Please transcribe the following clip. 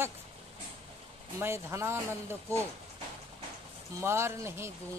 तक मैं धनानंद को मार नहीं दूंगा।